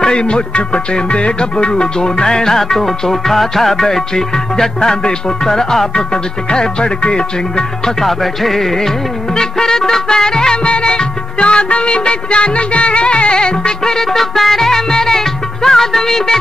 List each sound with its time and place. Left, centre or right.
0.1 s music: left
2.2 s music: centre
8.0 s music: centre
9.3 s music: centre
10.6 s music: left
11.3 s music: left
13.9 s music: centre